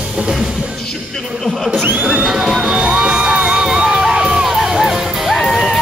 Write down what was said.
Shaking on the hot.